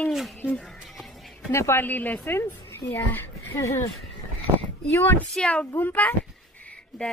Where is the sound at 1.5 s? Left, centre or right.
Left.